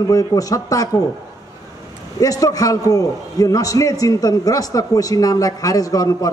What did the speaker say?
बोकेको सत्ताको यस्तो खालको यो नस्लीय चिन्तनग्रस्त कोशी नामलाई खारेज गर्नुपर्छ।